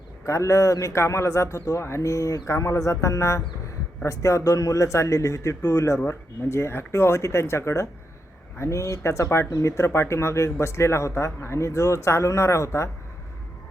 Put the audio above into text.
काल मी कामाला जात होतो आणि कामाला जाताना रस्त्यावर दोन मुलं चाललेली होती टू व्हीलरवर, म्हणजे ॲक्टिवा होती त्यांच्याकडं आणि त्याचा मित्र पाठीमागे एक बसलेला होता आणि जो चालवणारा होता.